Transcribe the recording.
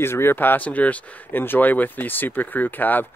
These rear passengers enjoy with the SuperCrew cab.